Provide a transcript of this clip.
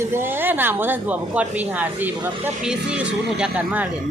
แต่น้ำบ่ทันท่วมก่อนปี54บ่ครับแต่ปี40รู้จักกันมาเล่น